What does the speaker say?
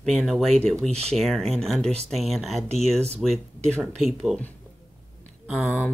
Being a way that we share and understand ideas with different people.